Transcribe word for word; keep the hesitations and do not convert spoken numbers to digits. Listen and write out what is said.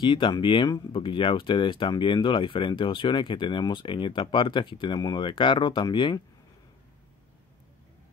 Aquí también, porque ya ustedes están viendo las diferentes opciones que tenemos en esta parte. Aquí tenemos uno de carro también.